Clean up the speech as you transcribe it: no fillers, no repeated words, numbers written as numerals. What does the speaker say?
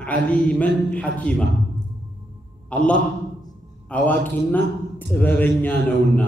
ዓሊመን ሐኪማ፣ አላህ አዋቂና ጥበበኛ ነውና።